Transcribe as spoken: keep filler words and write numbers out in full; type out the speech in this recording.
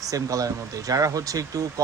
Same কালারের মধ্যে। যারা হচ্ছে একটু।